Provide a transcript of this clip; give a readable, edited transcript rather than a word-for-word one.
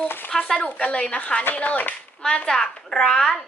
พัสดุกันเลยนะคะนี่เลย มาจากร้าน